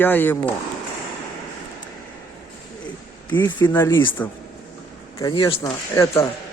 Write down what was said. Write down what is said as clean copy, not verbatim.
Півфіналістів. Конечно, это.